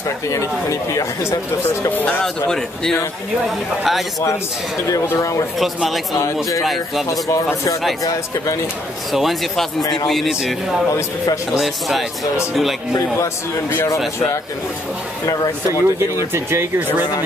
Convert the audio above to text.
Expecting any PRs after the first couple I don't know how to put it, you know. I just couldn't to be able to run with close my legs a little more strides to have the fastest strides. Guys, Kabeni. So once you're fast in steeple, you need to all these professionals less strides, do like more. pretty Blessed to even be out on the track, and whenever I So you were getting into Jager's rhythm.